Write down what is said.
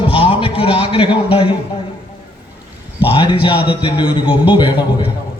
ഭാമയ്ക്കൊരാഗ്രഹമുണ്ടായി, പാരിജാതത്തിന്റെ ഒരു കൊമ്പ് വേണം.